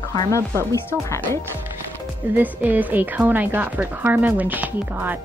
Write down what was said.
Karma, but we still have it. This is a cone I got for Karma when she got